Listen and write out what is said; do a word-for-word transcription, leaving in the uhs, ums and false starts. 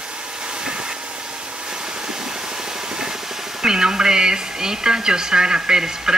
Mi nombre es Ita Yosara Pérez Prado.